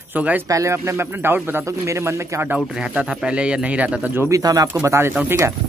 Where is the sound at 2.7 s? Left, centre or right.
Centre; by 5.2 s right.